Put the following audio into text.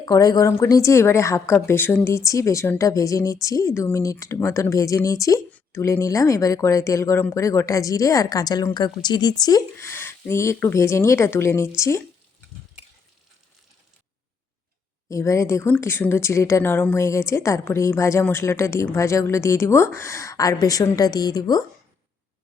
কড়াই গরম করে নিয়েছি। এবারে হাফ কাপ বেসন দিচ্ছি, বেসনটা ভেজে নিচ্ছি, 2 মিনিট মতন ভেজে নিয়েছি, তুলে নিলাম। এবারে কড়াই তেল গরম করে গোটা জিরে আর কাঁচা লঙ্কা কুচিয়ে দিচ্ছি, দিয়ে একটু ভেজে নিয়ে এটা তুলে নিচ্ছি। এবারে দেখুন কি সুন্দর চিড়েটা নরম হয়ে গেছে। তারপরে এই ভাজা মশলাটা দিয়ে ভাজাগুলো দিয়ে দিব আর বেসনটা দিয়ে দিব।